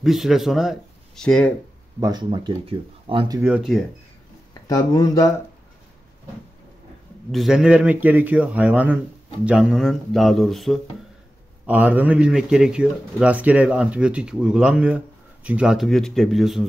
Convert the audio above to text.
Bir süre sonra şeye başvurmak gerekiyor. Antibiyotiğe. Tabi bunu da düzenli vermek gerekiyor. Hayvanın, canlının daha doğrusu ağırlığını bilmek gerekiyor. Rastgele bir antibiyotik uygulanmıyor. Çünkü antibiyotik de biliyorsunuz.